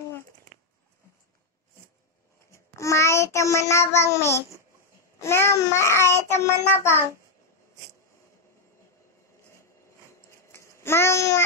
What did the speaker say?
Mari teman abang, Mi. Mama, ayo teman abang. Mama.